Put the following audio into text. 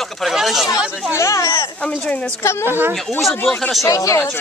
I'm enjoying this. Не, узел было хорошо.